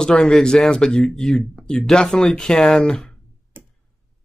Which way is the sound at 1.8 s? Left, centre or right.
Centre.